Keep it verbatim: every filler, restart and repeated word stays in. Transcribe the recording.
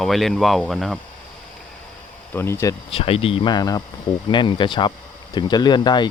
เอาไว้เล่นว่าวกันนะครับ ตัวนี้จะใช้ดีมากนะครับ ผูกแน่นกระชับ ถึงจะเลื่อนได้